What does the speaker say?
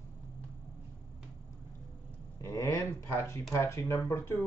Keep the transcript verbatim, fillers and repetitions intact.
And patchy, patchy number two.